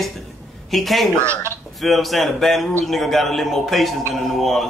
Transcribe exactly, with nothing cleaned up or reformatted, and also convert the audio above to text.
Instantly. He can't wait. You feel what I'm saying? The Baton Rouge nigga got a little more patience than the New Orleans.